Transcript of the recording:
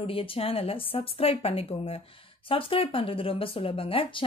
என்னுடைய சேனலை சப்ஸ்கிரைப் பண்ணிக்கோங்க. சப்ஸ்கிரைப் பண்றது ரொம்ப சுலபங்க.